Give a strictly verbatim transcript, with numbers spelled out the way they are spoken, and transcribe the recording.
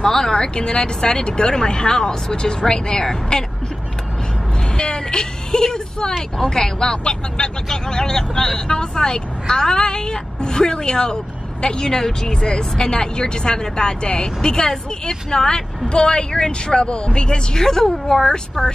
Monarch, and then I decided to go to my house, which is right there. And and he was like, okay, well, I was like, I really hope that you know Jesus and that you're just having a bad day, because if not, boy, you're in trouble, because you're the worst person.